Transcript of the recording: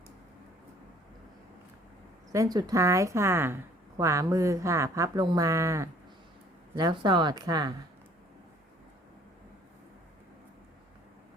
เส้นสุดท้ายค่ะ ขวามือค่ะ พับลงมา แล้วสอดค่ะ